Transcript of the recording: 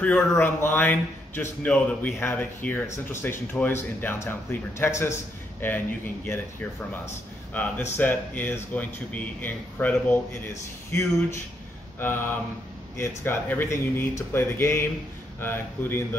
Pre-order online, just know that we have it here at Central Station Toys in downtown Cleburne, Texas, and you can get it here from us. This set is going to be incredible. It is huge. It's got everything you need to play the game, including